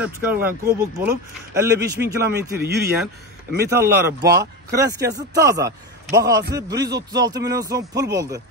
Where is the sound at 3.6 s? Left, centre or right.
Centre.